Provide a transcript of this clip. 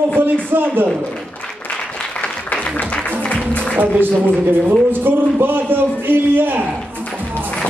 Александр. Отлично, музыка вернулась. Курбатов Илья.